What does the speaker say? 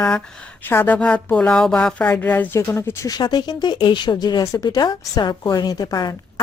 সাদা ভাত, পোলাও বা ফ্রাইড রাইস যে কোনো কিছুর সাথে কিন্তু এই সবজির রেসিপিটা সার্ভ করে নিতে পারেন।